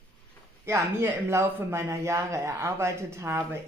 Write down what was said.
ja, mir im Laufe meiner Jahre erarbeitet habe.